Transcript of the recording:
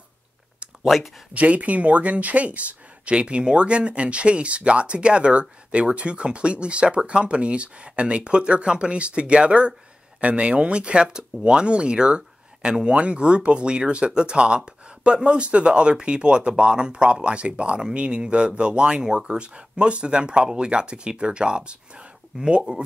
Like JP Morgan Chase. JP Morgan and Chase got together. They were two completely separate companies, and they put their companies together, and they only kept one leader and one group of leaders at the top. But most of the other people at the bottom, probably, I say bottom, meaning the line workers, most of them probably got to keep their jobs.